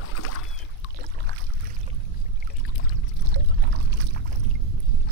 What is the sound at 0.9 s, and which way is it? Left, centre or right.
Boat, right.